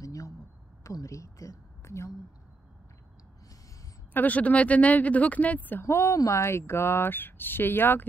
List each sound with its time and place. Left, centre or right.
0.0 s a sound: left
0.8 s a woman's voice: left
4.1 s speech: left
5.9 s speech: left